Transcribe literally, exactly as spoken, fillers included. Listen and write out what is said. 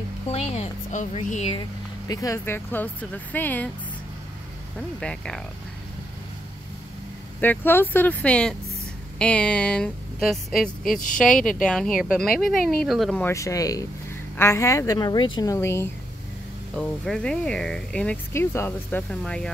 Plants over here because they're close to the fence. Let me back out. They're close to the fence and this is it's shaded down here, but maybe they need a little more shade. I had them originally over there, and excuse all the stuff in my yard.